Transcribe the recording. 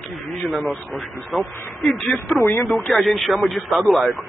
Que vige na nossa Constituição e destruindo o que a gente chama de Estado laico.